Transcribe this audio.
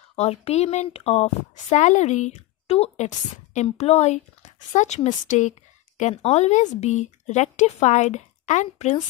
or payment of salary to its employee, such mistake can always be rectified and